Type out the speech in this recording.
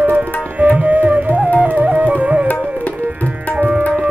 (no speech)